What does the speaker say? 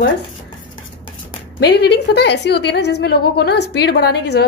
मेरी रीडिंग पता है ऐसी होती है ना जिसमें लोगों को ना स्पीड बढ़ाने की जरूरत।